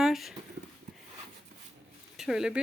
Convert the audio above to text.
Şöyle bir.